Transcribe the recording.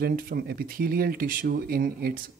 From epithelial tissue in its